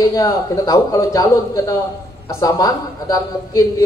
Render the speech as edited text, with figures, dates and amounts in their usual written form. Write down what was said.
Kita tahu kalau calon kena saman dan mungkin dia.